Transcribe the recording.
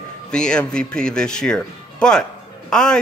the MVP this year. But I